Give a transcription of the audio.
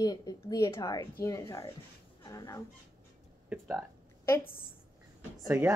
Leotard, unitard. I don't know. It's that. It's... So yeah.